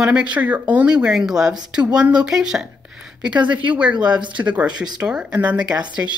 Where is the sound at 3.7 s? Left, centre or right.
Centre.